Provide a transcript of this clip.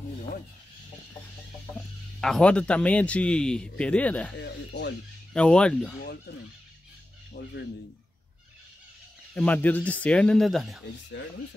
A roda também é de pereira? É óleo. É óleo? De óleo também. Óleo vermelho. É madeira de cerne, né, Daniel? É de cerne, isso.